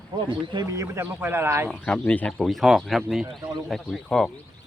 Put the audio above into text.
เพราะว่าปุ๋ยเคมีมันจะไม่ค่อยละลาย อ๋อครับนี่ใช้ปุ๋ยคอกครับนี่ใช้ปุ๋ยคอก